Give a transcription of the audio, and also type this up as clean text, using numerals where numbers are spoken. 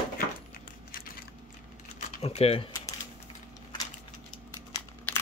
Okay.